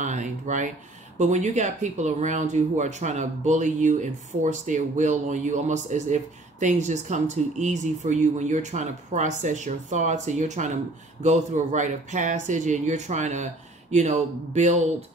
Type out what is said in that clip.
Mind, right? But when you got people around you who are trying to bully you and force their will on you, almost as if things just come too easy for you when you're trying to process your thoughts and you're trying to go through a rite of passage and you're trying to, you know, build